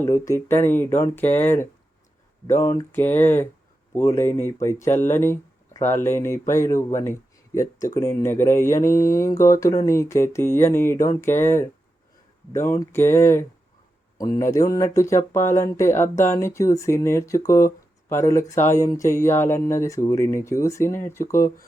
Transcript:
తిట్టని, don't care, don't care. పూలై నీపై చల్లని, రాళ్ళే నీపై రువ్వని, ఎత్తుకు నిన్నెగరయ్యని, గోతులు నీకే తీయని, don't care, don't care. ఉన్నది ఉన్నట్టు చెప్పాలంటే అద్దాన్ని చూసి నేర్చుకో, పరులకు సాయం చెయ్యాలన్నది సూర్యుని చూసి నేర్చుకో.